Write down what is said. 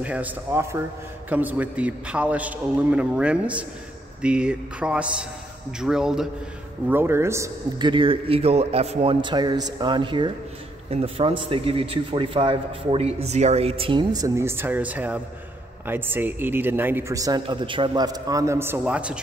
Has to offer. Comes with the polished aluminum rims, the cross drilled rotors, Goodyear Eagle F1 tires on here. In the fronts, they give you 245/40 ZR18s, and these tires have, I'd say, 80 to 90% of the tread left on them, so lots of